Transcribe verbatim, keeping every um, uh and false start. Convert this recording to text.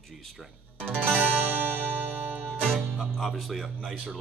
G string. Okay, obviously a nicer